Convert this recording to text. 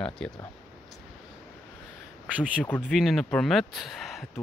Tjetra. Kështu që kur të vini në Përmet,